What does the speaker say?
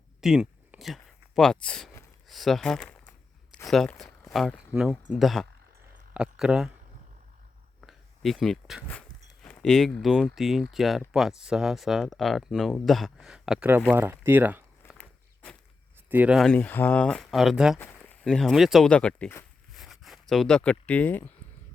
3, 4, 5, 6, 7, 8, 9, 10, 11. एक मिनिट. 1, 2, 3, 4, 5, 6, 7, 8, 9, 10, 11, 12, 13, 13 आणि हा अर्धा आणि हा म्हणजे 14 कट्टे, 14 कट्टे.